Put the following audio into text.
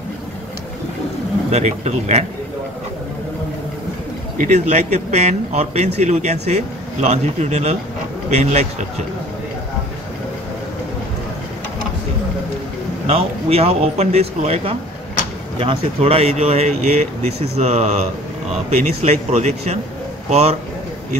The rectal gland. It is like a pen or pencil, we can say, longitudinal pen-like structure. Now we have opened this cloaca. यहाँ से थोड़ा ये जो है ये this is a penis like projection for.